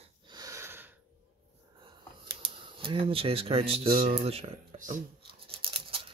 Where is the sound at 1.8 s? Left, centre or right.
Centre.